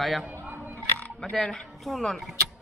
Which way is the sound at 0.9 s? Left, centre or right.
Left.